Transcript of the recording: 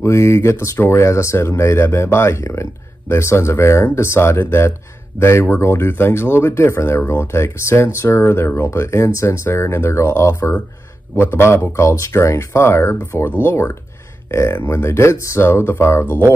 We get the story, as I said, of Nadab and Abihu. And the sons of Aaron decided that they were going to do things a little bit different. They were going to take a censer, they were going to put incense there, and then they're going to offer what the Bible called strange fire before the Lord. And when they did so, the fire of the Lord